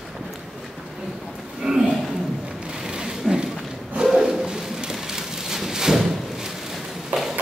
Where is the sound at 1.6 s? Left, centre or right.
Centre.